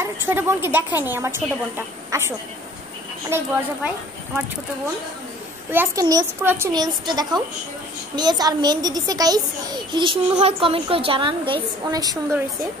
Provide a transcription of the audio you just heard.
আর ছোট বোনকে দেখায়নি, আমার ছোট বোনটা আসো, অনেক লজ্জা পায় আমার ছোট বোন। ওই আজকে নেলস পরাচ্ছে, নেলসটা দেখাও। নেলস আর মেহেন্দি দিছে গাইস, যদি সুন্দর হয় কমেন্ট করে জানান গাইস, অনেক সুন্দর হয়েছে।